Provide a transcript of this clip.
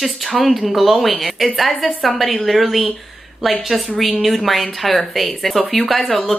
Just toned and glowing. It's as if somebody literally like just renewed my entire face. So if you guys are looking